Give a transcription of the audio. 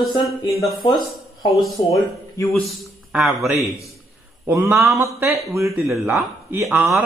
Person in the first household use average. ഒന്നാമത്തെ വീട്ടിലുള്ള ഈ 6.